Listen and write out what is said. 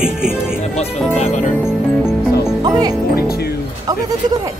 And plus for the 500. So okay. 42. Okay, that's a good hit.